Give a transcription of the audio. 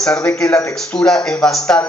Pesar de que la textura es bastante